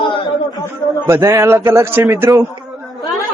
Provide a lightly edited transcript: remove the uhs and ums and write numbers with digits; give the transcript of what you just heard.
બધા અલગ અલગ છે મિત્રો.